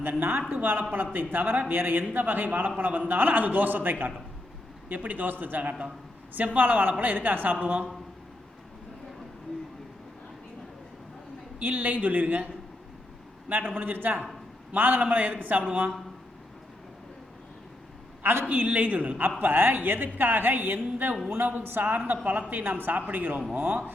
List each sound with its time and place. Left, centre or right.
0.0 s speech: right
11.6 s speech: right
13.5 s speech: right
18.2 s a sound: right
18.4 s speech: right